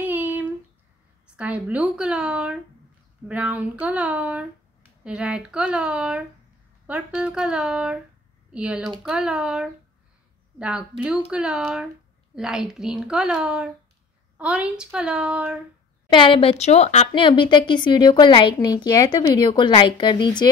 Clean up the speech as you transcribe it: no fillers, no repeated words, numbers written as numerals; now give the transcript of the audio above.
Name. Sky blue color, brown color, red color, purple color, yellow color, dark blue color, light green color, orange color. प्यारे बच्चों, आपने अभी तक इस video को like नहीं किया है तो वीडियो को लाइक कर दीजिए।